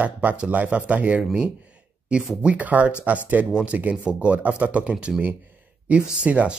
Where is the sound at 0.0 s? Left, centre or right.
Right.